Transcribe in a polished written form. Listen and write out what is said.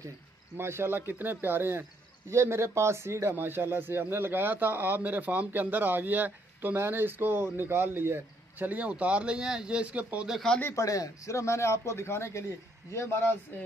माशाल्लाह कितने प्यारे हैं। ये मेरे पास सीड है माशाल्लाह से, हमने लगाया था, आप मेरे फार्म के अंदर आ गया है तो मैंने इसको निकाल लिया है, छलियाँ उतार ली हैं। ये इसके पौधे खाली पड़े हैं, सिर्फ मैंने आपको दिखाने के लिए। ये हमारा।